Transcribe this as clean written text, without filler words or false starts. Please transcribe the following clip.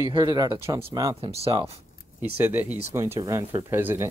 You heard it out of Trump's mouth himself. He said that he's going to run for president.